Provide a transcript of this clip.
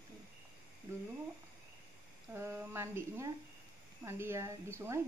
Dulu mandinya mandi ya di sungai.